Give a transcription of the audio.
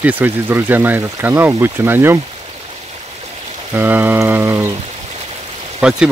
Подписывайтесь, друзья, на этот канал, будьте на нем. Спасибо.